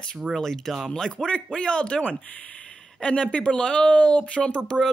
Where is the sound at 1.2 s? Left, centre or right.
Left.